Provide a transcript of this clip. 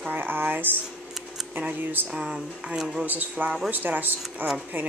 Eyes, and I use I Am Rose's Flowers that I painted.